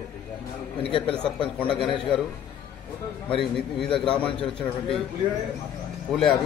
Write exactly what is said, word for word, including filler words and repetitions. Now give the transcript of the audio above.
వెనికేపల్లి సర్పంచ్ కొండ గణేష్ గారు, మరి వివిధ గ్రామాల నుంచి వచ్చినటువంటి పూలే అభి.